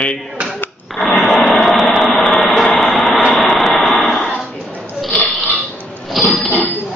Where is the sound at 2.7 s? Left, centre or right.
Centre.